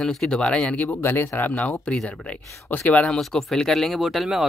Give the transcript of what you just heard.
उसकी दोबारा, यानी कि वो गले खराब ना हो, प्रिजर्व रहे। उसके बाद हम उसको फिल कर लेंगे बोतल में और।